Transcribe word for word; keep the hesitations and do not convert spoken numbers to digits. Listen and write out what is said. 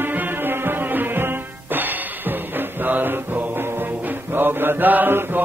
Xooga dalko.